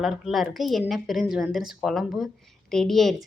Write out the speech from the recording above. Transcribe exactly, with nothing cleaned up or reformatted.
கலர்ஃபுல்லாக இருக்குது. எண்ணெய் பிரிஞ்சு வந்துருச்சு. குழம்பு ரெடி ஆயிடுச்சு.